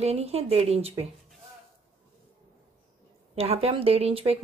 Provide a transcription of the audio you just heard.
लेनी है 1.5 इंच पे। यहाँ पे हम 1.5 इंच पे एक